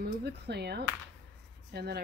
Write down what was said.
Move the clamp, and then I